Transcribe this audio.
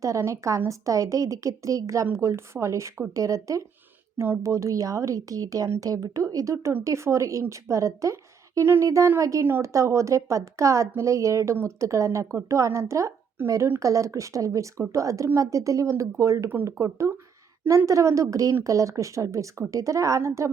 ಥರನೇ ಕಾಣಿಸ್ತಾ ಇದೆ. ಇದಕ್ಕೆ 3 gram gold polish ಕೊಟ್ಟಿರುತ್ತೆ. ನೋಡ್ಬೋದು ಯಾವ ರೀತಿ ಇದೆ ಅಂತ ಹೇಳ್ಬಿಟ್ಟು. ಇದು 24 ಇಂಚ್ ಬರುತ್ತೆ. ಇನ್ನು ನಿಧಾನವಾಗಿ ನೋಡ್ತಾ ಹೋದರೆ ಪದಕ ಆದಮೇಲೆ ಎರಡು ಮುತ್ತುಗಳನ್ನು ಕೊಟ್ಟು, ಆನಂತರ maroon colour crystal beads ಕೊಟ್ಟು, ಅದ್ರ ಮಧ್ಯದಲ್ಲಿ ಒಂದು ಗೋಲ್ಡ್ ಗುಂಡು ಕೊಟ್ಟು, ನಂತರ ಒಂದು green colour crystal beads ಕೊಟ್ಟಿದ್ದಾರೆ. ಆನಂತರ.